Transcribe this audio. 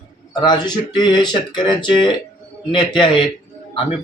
राजू शेट्टी हे शेतकऱ्यांचे नेते आहेत. आम्ही.